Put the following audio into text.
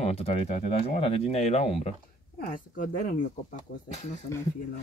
Nu în totalitate, dar jumătate din ea e la umbră. Lasă că o dărâm eu copacul ăsta și nu o să mai fie la